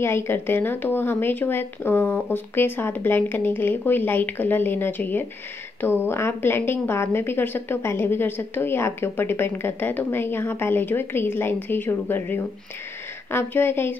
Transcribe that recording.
आई करते हैं ना, तो हमें जो है उसके साथ ब्लेंड करने के लिए कोई लाइट कलर लेना चाहिए। तो आप ब्लेंडिंग बाद में भी कर सकते हो, पहले भी कर सकते हो, ये आपके ऊपर डिपेंड करता है। तो मैं यहाँ पहले जो है क्रीज लाइन से ही शुरू कर रही हूँ। अब जो है गाइस।